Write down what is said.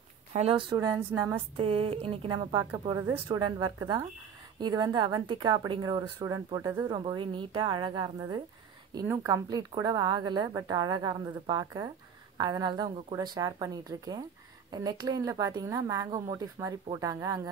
Hello students, நமஸ்தே. இன்றைக்கி நம்ம பார்க்க போகிறது ஸ்டூடெண்ட் ஒர்க்கு தான். இது வந்து அவந்திகா அப்படிங்கிற ஒரு ஸ்டூடெண்ட் போட்டது. ரொம்பவே நீட்டாக அழகாக இருந்தது. இன்னும் கம்ப்ளீட் கூட ஆகலை, பட் அழகாக இருந்தது பார்க்க. அதனால தான் உங்கள் கூட ஷேர் பண்ணிகிட்ருக்கேன். நெக்லைனில் பார்த்தீங்கன்னா மேங்கோ மோட்டிஃப் மாதிரி போட்டாங்க. அங்கே.